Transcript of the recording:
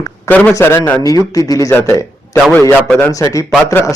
कर्मचाऱ्यांना नियुक्ती दिली जात आहे. त्यामुळे या पदांसाठी पात्र.